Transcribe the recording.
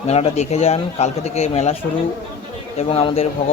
মেলাটা দেখে যান। কালকে থেকে মেলা শুরু এবং আমাদের।